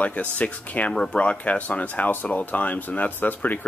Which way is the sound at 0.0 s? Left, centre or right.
Left.